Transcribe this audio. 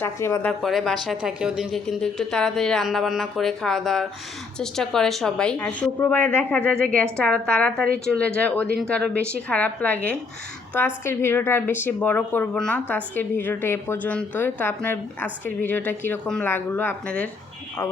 চাকরি বাদা করে বাসায় থাকে, ওদিনকে কিন্তু একটু তাড়াতাড়ি রান্না বান্না করে খাওয়া দাওয়ার চেষ্টা করে সবাই। আর শুক্রবারে দেখা যায় যে গ্যাসটা আরও তাড়াতাড়ি চলে যায়, ওদিনকে আরও বেশি খারাপ লাগে। তো আজকের ভিডিওটা আর বেশি বড় করব না, তো আজকের ভিডিওটা এ পর্যন্তই। তো আপনার আজকের ভিডিওটা কীরকম লাগলো আপনাদের?